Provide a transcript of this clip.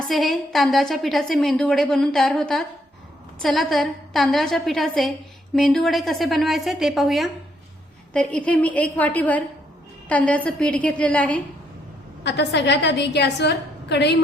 असे हे तांदळाच्या पिठाचे मेदूवडे बनवून तयार होतात. चला तर तांदळाच्या पिठाचे मेदूवडे कसे बनवायचे ते पाहूया. तर इथे मी एक वाटीभर तांदळाचं पीठ घेतलेलं आहे. आता सगळ्यात आधी गॅसवर कढई.